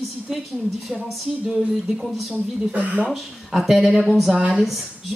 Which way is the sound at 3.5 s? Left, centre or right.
Centre.